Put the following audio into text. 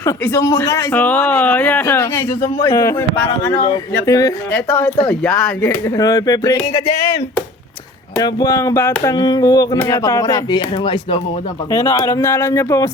Isum mo nga, isum mo. Oo, yan. Kita niya, isusum mo, isum mo. Yung parang ano. Ito, yan. Oh, ipe-pray. Tumingin ka, JM. Yan po ang batang uwok ng Kaya pag atate. marap, ano nga, slow mo doon. Pag Ayun, alam na alam niya po kung